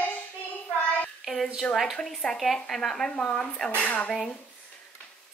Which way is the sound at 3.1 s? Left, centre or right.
Left.